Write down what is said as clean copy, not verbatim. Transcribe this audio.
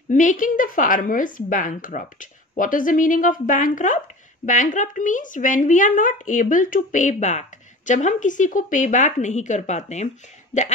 Making the farmers bankrupt. What is the meaning of bankrupt? Bankrupt means when we are not able to pay back. जब हम किसी को pay back नहीं कर पाते हैं। The